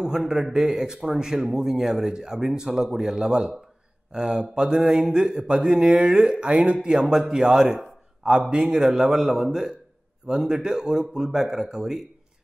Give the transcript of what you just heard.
200 day exponential moving average அப்படின்னு சொல்லக்கூடிய level 17,556 அப்படிங்கிற லெவலில் வந்துட்டு ஒரு pull back recovery.